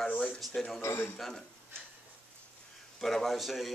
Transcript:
Right away because they don't know they've done it. But if I say,